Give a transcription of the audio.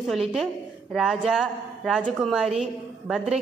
சொல்லிட்டு ராஜா, ராஜகுமாரி, பத்ர.